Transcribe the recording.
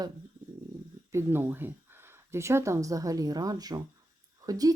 Під ноги. Дівчатам взагалі раджу. Ходіть.